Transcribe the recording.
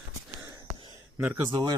Наркозалежний.